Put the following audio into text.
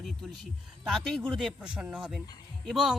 তুলসী, তাতেই গুরুদেব প্রসন্ন হবেন। এবং